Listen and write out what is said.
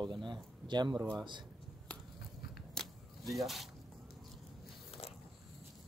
ہو گیا نا، جے مرواس۔ جی ہاں۔